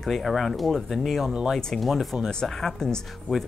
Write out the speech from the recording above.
Around all of the neon lighting wonderfulness that happens with